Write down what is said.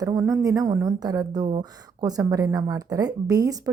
ಒಂದೊಂದು ದಿನ ಒಂದೊಂದು ಥರದ್ದು ಕೋಸಂಬರಿನ ಮಾಡ್ತಾರೆ. ಬೇಯಿಸ್ಬಿಟ್ಟು.